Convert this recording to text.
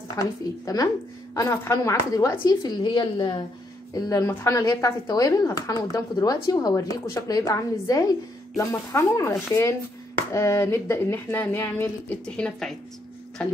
تطحنيه في إيه. تمام. أنا هطحنه معاكم دلوقتي في اللي هي المطحنه اللي هي بتاعه التوابل، هطحنه قدامكم دلوقتي وهوريكم شكله هيبقى عامل إزاي لما اطحنه، علشان نبدا ان إحنا نعمل الطحينه بتاعتنا.